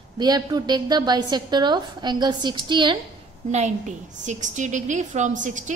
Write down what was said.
We have to take the bisector of angle 60 and 90. 60 degree from 60.